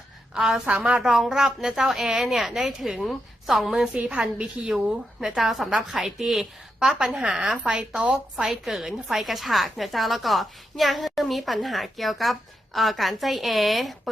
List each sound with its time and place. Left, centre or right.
0.3 s a woman's voice: centre
1.0 s a woman's voice: centre
4.1 s a woman's voice: centre
7.3 s a woman's voice: right; by 14.1 s centre